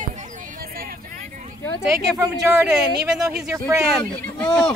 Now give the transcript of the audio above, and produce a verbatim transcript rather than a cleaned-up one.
Take it from Jordan, even though he's your friend.